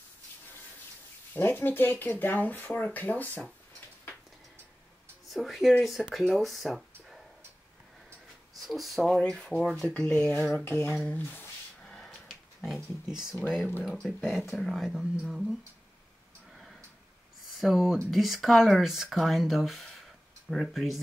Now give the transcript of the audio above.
Let me take you down for a close-up. So here is a close-up. So sorry for the glare again. Maybe this way will be better, I don't know. So these colors kind of represent.